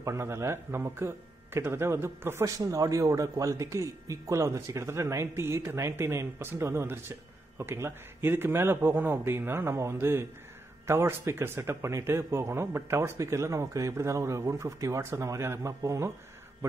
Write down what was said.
பண்ணதால் நமக்கு கிட்டத்தட்ட வந்து ப்ரொஃபஷனல் ஆடியோவோட குவாலிட்டிக்கு ஈக்குவலாக வந்துருச்சு. கிட்டத்தட்ட 98-99% வந்து வந்துருச்சு. ஓகேங்களா? இதுக்கு மேலே போகணும் அப்படின்னா நம்ம வந்து tower speaker setup பண்ணிவிட்டு போகணும். பட் டவர் ஸ்பீக்கரில் நமக்கு எப்படி இருந்தாலும் ஒரு 150 வாட்ஸ் அந்த மாதிரி அதிகமாக போகணும். பட்